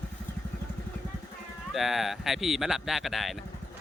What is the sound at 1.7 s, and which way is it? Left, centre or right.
A man's voice, centre.